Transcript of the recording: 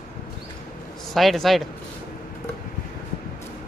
Side side.